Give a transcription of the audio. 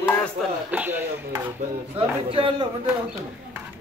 ሰምቻለሁ። ምንድን ነው የምትለው?